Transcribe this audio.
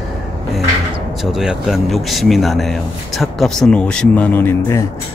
예, 저도 약간 욕심이 나네요. 차값은 50만 원인데.